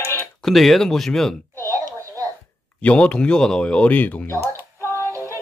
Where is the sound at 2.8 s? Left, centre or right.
Centre.